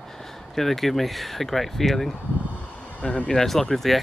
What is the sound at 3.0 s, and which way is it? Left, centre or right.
Speech, left.